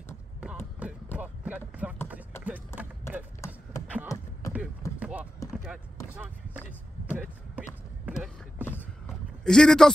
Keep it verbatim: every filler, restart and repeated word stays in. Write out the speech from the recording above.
un, deux, trois, quatre, cinq, six, sept, huit, neuf, dix. un, deux, trois, quatre, cinq, six, sept, huit, neuf, dix. Essayez d'être en